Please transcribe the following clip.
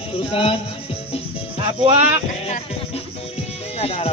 Teruskan. Buak.